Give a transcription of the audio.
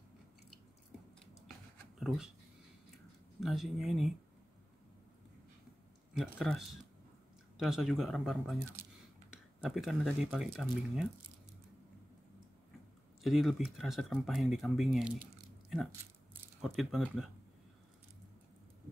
Terus nasinya ini nggak keras, terasa juga rempah-rempahnya. Tapi karena tadi pakai kambingnya, jadi lebih kerasa rempah yang di kambingnya ini. Enak, worth it banget dah.